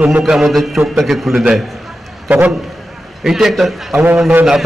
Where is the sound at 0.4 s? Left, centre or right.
Centre.